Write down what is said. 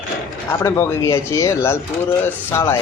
આપણે પહોંચી ગયા છીએ લાલપુર શાળાએ.